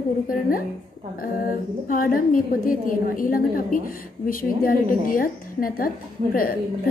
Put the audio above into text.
හුරු කරන පාඩම් මේ පොතේ තියෙනවා. ඊළඟට අපි විශ්වවිද්‍යාලයට ගියත් නැතත්.